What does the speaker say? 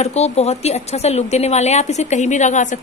घर को बहुत ही अच्छा सा लुक देने वाले हैं। आप इसे कहीं भी लगा सकते।